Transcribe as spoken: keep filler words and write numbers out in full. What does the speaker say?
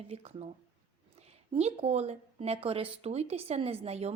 Вікно. Ніколи не користуйтеся незнайомими.